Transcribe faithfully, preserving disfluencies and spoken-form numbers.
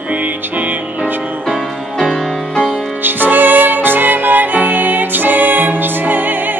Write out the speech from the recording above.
Chim chiroo. Chim chimney, chim chim.